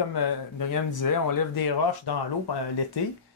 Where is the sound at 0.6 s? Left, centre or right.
Left.